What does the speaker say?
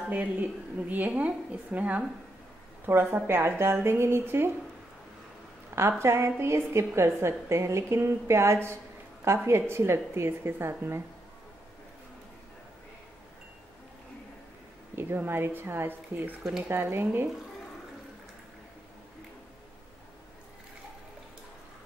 ले लिए हैं, इसमें हम थोड़ा सा प्याज डाल देंगे नीचे। आप चाहें तो ये स्किप कर सकते हैं, लेकिन प्याज काफ़ी अच्छी लगती है इसके साथ में। ये जो हमारी छाछ थी इसको निकालेंगे।